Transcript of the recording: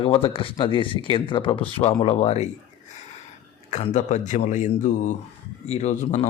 భగవత కృష్ణ దేశికేంద్ర ప్రభుస్వాముల వారి కంద పద్యముల యందు ఈరోజు మనం.